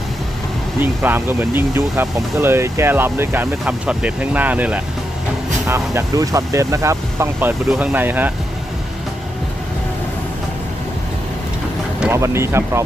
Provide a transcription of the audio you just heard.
ยิ่งปรามก็เหมือนยิ่งยุครับ ผมก็เลยแก้ลำด้วยการไม่ทำช็อตเด็ดข้างหน้านี่แหละ อยากดูช็อตเด็ดนะครับ ต้องเปิดมาดูข้างในฮะ แต่ว่าวันนี้ครับเรา